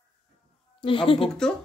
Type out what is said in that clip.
अब भुगतो।